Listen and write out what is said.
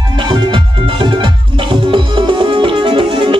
(no speech)